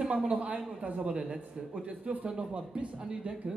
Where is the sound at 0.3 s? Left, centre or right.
Right.